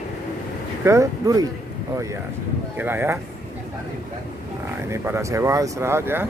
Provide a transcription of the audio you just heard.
Ke Duri. Oh iya, oke lah ya. Nah, ini pada sewa istirahat ya.